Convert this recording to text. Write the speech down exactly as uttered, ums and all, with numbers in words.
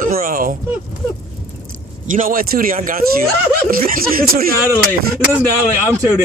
Row. You know what, Tootie? I got you. This is Natalie. This is Natalie. I'm Tootie.